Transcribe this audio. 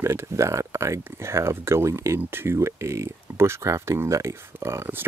That I have going into a bushcrafting knife.